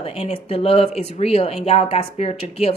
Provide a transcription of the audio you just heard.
And it's the love is real and y'all got spiritual gifts.